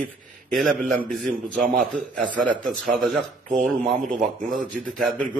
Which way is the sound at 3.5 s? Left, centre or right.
Right.